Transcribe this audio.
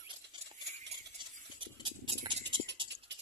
(no speech)